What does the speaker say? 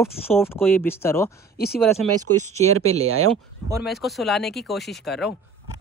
Soft कोई बिस्तर हो, इसी वजह से मैं इसको इस चेयर पे ले आया हूँ और मैं इसको सुलाने की कोशिश कर रहा हूँ।